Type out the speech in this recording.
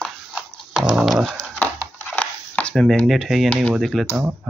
और इसमें मैग्नेट है या नहीं वो देख लेता हूँ।